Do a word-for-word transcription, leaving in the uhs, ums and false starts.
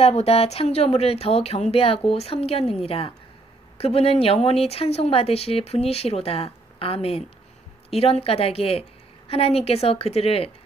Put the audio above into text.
보다 창조물을 더 경배하고 섬겼느니라. 그분은 영원히 찬송받으실 분이시로다. 아멘. 이런 까닭에 하나님께서 그들을